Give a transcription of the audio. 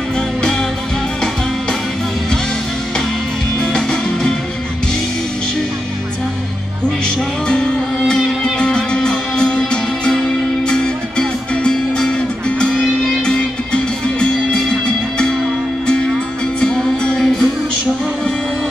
你是在胡说。在胡说。